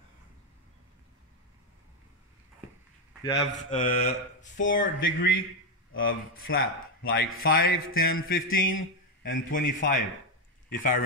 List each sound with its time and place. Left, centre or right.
3.3 s a man's voice: centre
4.6 s a man's voice: left